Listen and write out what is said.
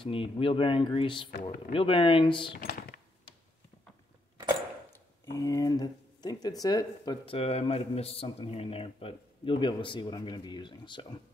Need wheel bearing grease for the wheel bearings. And I think that's it, but I might have missed something here and there, but you'll be able to see what I'm going to be using. So.